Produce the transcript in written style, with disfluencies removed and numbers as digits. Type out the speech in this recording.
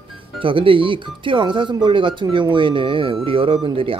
자, 근데 이 극태왕사슴벌레 같은 경우에는 우리 여러분들이